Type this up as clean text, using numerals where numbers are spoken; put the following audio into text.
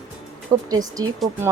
খুব টেস্টি, খুব।